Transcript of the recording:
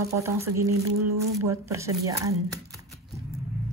Potong segini dulu buat persediaan.